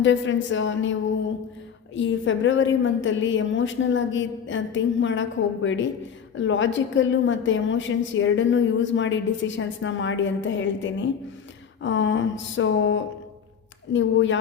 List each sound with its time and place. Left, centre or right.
0.0 s a woman's voice: left
2.0 s a woman's voice: left